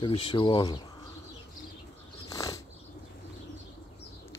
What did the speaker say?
Kiedyś się ułożą.